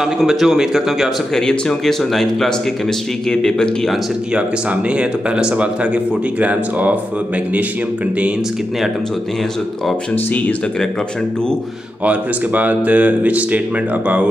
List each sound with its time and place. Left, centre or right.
0.0 s speech: centre
1.3 s speech: centre
4.3 s speech: right
10.1 s speech: left
12.0 s speech: right